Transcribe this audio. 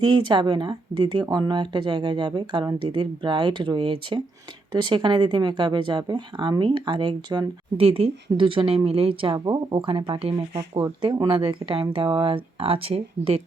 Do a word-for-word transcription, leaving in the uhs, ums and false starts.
দিদি যাবে না, দিদি অন্য একটা জায়গায় যাবে, কারণ দিদির ব্রাইড রয়েছে, তো সেখানে দিদি মেকআপে যাবে। আমি আরেকজন দিদি দুজনে মিলেই যাব ওখানে পার্টি মেকআপ করতে। ওনাদেরকে টাইম দেওয়া আছে দেড়।